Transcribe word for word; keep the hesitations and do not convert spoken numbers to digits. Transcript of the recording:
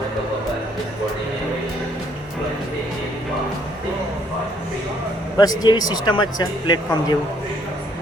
બસ જેવી સિસ્ટમ જ છે, પ્લેટફોર્મ જેવું.